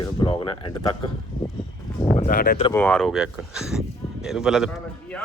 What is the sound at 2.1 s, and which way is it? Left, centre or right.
Speech, left.